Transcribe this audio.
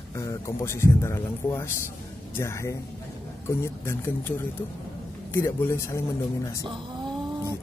Komposisi antara lengkuas, jahe, kunyit, dan kencur itu tidak boleh saling mendominasi. Oh.